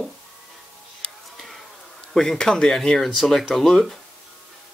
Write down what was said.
We can come down here and select a loop.